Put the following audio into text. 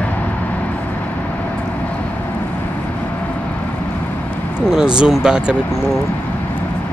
I'm gonna zoom back a bit more.